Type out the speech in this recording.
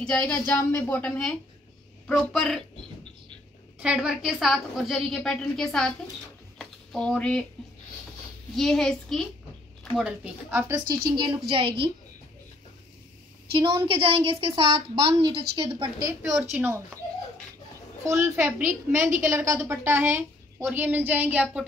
जाएगा। जाम में बॉटम है, proper thread work के साथ और जरी के पैटर्न के साथ। और ये है इसकी model pick. After stitching ये लुक जाएगी। चिनोन के जाएंगे इसके साथ बांधनी टच के दुपट्टे, pure chinon full fabric, mehndi colour का दुपट्टा है। और ये मिल जाएंगे आपको।